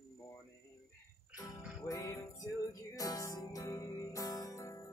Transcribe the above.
Morning. Wait until you see.